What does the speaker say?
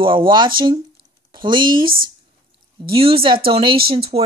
Are watching, please use that donation toward